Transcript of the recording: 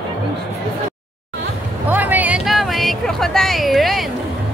Oh, may ano, may crocodile rin.